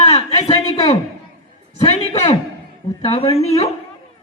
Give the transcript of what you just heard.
એ સૈનિકો, સૈનિકો, ઉતાવળ નહીં હો.